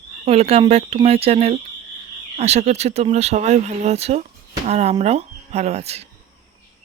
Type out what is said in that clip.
Welcome back to my channel. আশা করছি তোমরা সবাই ভালো আছো আর আমরাও ভালো আছি।